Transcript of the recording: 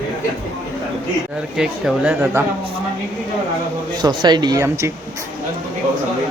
तर केक ठेवल्यात आता. सोसायटी आमची.